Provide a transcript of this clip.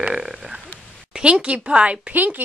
Pinkie Pie, Pinkie.